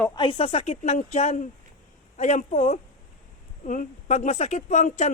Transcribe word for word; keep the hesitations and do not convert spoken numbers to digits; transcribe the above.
Ay sa sakit ng tiyan. Ayan po. Mm, Pag masakit po ang tiyan,